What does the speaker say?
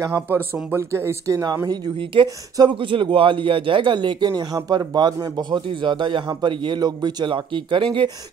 यहाँ पर सुंबल के इसके नाम ही जूही के सब कुछ लगवा लिया जाएगा। लेकिन यहाँ पर बाद में बहुत ही ज़्यादा यहाँ पर ये लोग भी चालाकी करेंगे।